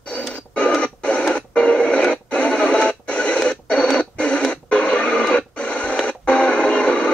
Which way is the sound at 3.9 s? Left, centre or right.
Left.